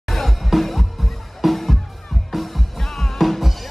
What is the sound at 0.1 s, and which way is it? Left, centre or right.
Music, centre.